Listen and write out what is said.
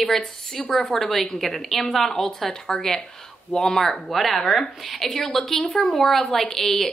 Favorites, super affordable. You can get it at Amazon, Ulta, Target, Walmart, whatever. If you're looking for more of like a